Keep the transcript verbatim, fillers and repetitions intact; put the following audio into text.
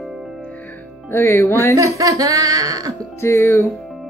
Okay, one, two.